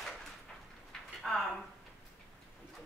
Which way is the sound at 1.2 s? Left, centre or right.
Centre.